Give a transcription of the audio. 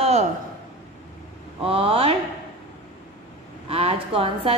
और आज कौन सा